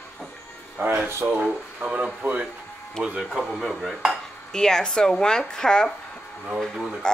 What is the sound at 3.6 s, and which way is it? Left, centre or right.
Stir, centre.